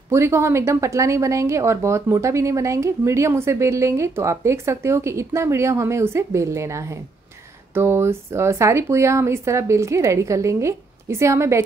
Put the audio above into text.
पूरी को हम एकदम पतला नहीं बनाएंगे और बहुत मोटा भी नहीं बनाएंगे, मीडियम उसे बेल लेंगे। तो आप देख सकते हो कि इतना मीडियम हमें उसे बेल लेना है। तो सारी पूरियाँ हम इस तरह बेल के रेडी कर लेंगे। इसे हमें।